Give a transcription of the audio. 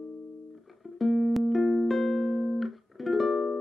(no speech)